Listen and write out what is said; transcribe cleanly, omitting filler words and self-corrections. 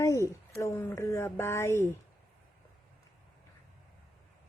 ลงเรือใบ